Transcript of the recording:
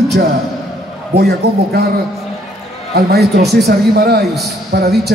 Voy a convocar al maestro César Guimarães para dicha.